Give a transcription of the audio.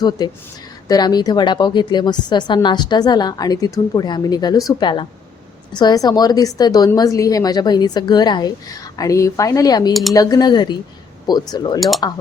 होते. तर आम्ही इथे वडापाव घेतले, मस्त असा नाश्ता झाला आणि तिथून पुढे आम्ही निघालो सुप्याला. सो हे समोर दिसतंय दोन मजली, हे माझ्या बहिणीचं घर आहे आणि फायनली आम्ही लग्न घरी पोचलेलो आहोत.